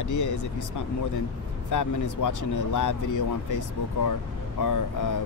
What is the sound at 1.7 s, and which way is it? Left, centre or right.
Speech, left.